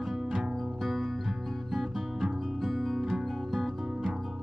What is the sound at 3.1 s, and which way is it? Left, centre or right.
Music, centre.